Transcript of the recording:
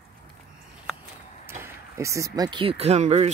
This is my cucumbers.